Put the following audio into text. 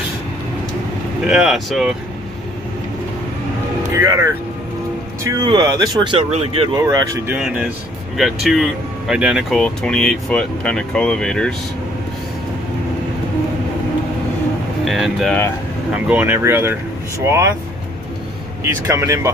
Yeah, so we got our two, this works out really good. What we're actually doing is we've got two identical 28-foot Penta cultivators, and I'm going every other swath. He's coming in behind.